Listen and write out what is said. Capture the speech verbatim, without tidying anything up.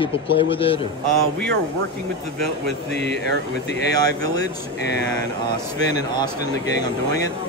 People play with it? Or? Uh, we are working with the with the with the A I Village and uh, Sven and Austin and the gang on doing it.